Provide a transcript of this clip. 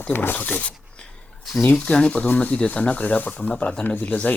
ते बोलत होते. नियुक्ती आणि पदोन्नती देताना क्रीडापटूंना प्राधान्य दिलं जाईल.